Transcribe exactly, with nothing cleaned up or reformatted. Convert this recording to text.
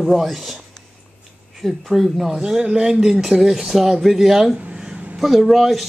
Rice should prove nice. A little ending to this uh, video. Put the rice.